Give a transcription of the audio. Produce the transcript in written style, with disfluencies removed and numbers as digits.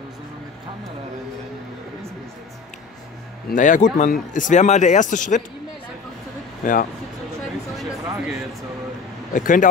Sondern mit Kamera reinrennen, oder wie ist denn das jetzt? Naja gut, es wäre mal der erste Schritt. Ja. Frage jetzt, aber Er könnte.